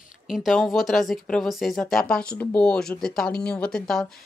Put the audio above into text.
Então, eu vou trazer aqui pra vocês até a parte do bojo, o detalhinho, eu vou tentar.